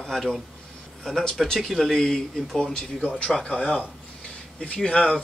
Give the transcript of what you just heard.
add-on, and that's particularly important if you've got a TrackIR. If you have